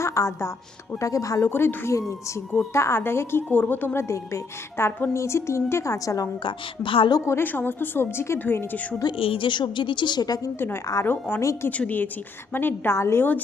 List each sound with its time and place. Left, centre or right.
0.0 s a woman's voice: left
1.5 s a woman's voice: left
5.1 s a woman's voice: left
6.4 s a woman's voice: left
7.3 s a woman's voice: left
9.0 s a woman's voice: left
11.0 s a woman's voice: left
11.3 s a woman's voice: left
11.8 s a woman's voice: left